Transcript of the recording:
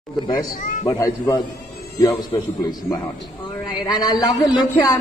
The best, but Hyderabad, you have a special place in my heart. All right, and I love the look here.